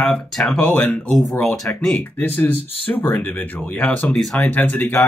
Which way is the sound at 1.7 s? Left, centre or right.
Left.